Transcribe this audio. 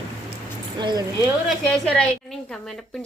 ఎవరో చేశారా? ఇంకా మినప్పిండి.